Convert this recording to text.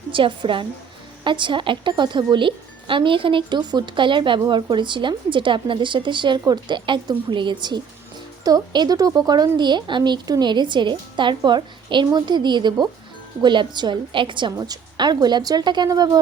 জাফরান। আচ্ছা, একটা কথা বলি, আমি এখানে একটু ফুড কালার ব্যবহার করেছিলাম, যেটা আপনাদের সাথে শেয়ার করতে একদম ভুলে গেছি। তো এই দুটো উপকরণ দিয়ে আমি একটু নেড়ে চেড়ে তারপর এর মধ্যে দিয়ে দেব গোলাপ জল 1 চামচ। আর গোলাপ জলটা কেন ব্যবহার